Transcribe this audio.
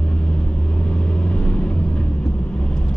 (no speech)